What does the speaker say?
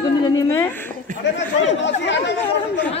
में।